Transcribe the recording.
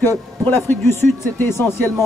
Que pour l'Afrique du Sud, c'était essentiellement